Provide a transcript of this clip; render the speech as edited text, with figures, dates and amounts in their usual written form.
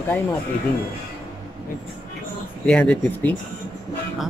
Kaya yung mga 3D nyo? 350? Ah,